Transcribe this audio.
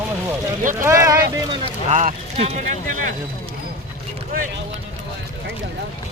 હા.